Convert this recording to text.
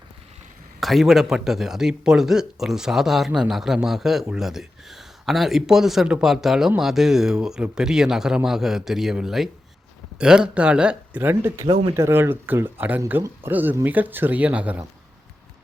கைவிடப்பட்டது. அது இப்பொழுது ஒரு சாதாரண நகரமாக உள்ளது. ஆனால் இப்போது சென்று பார்த்தாலும் அது ஒரு பெரிய நகரமாக தெரியவில்லை. ஏறத்தாழ 2 கிலோமீட்டர்களுக்குள் அடங்கும் ஒரு மிகச்சிறிய நகரம்.